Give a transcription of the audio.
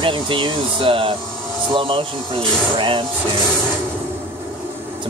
Getting to use slow motion for these ramps here to